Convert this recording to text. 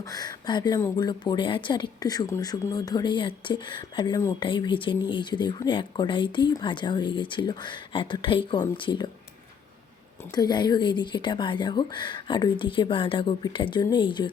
ভাবলাম ওগুলো পড়ে আছে আর একটু শুকনো শুকনো ধরে যাচ্ছে, ভাবলাম ওটাই ভেজে নিই। এই যে দেখুন এক কড়াইতেই ভাজা হয়ে গেছিলো, এতটাই কম ছিল। তো যাই হোক, এইদিকে এটা ভাজা হোক, আর ওইদিকে বাঁধাকপিটার জন্য এই যে।